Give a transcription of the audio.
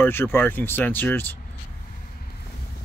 Departure parking sensors.